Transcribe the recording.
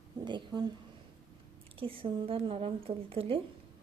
দেখুন কি সুন্দর নরম তুলতুলে।